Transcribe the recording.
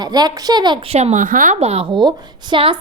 രക്ഷ രക്ഷ മഹാബാഹോ.